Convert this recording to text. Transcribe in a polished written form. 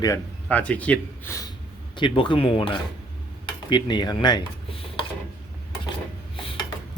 ดือน อาจสิคิดบ่คือหมู่นะ ปิดหนี้ข้างใน